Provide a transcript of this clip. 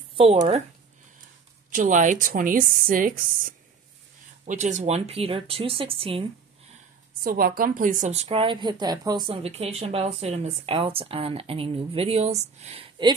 For July 26th, which is 1 Peter 2:16. So welcome, please subscribe, hit that post notification bell so you don't miss out on any new videos. If